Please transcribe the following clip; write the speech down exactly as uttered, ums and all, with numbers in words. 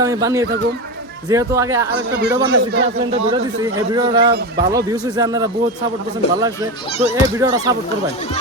আমি বানিয়ে থাকুম। যেহেতু আগে আরেকটা ভিডিও বানিয়েছি, ক্লাস লাইনটা ভিডিও দিছি, এই ভিডিওটা ভালো ভিউজ হয়েছে, আপনারা বহুত সাপোর্ট করছেন, ভালো লাগছে। তো এই ভিডিওটা সাপোর্ট করবেন।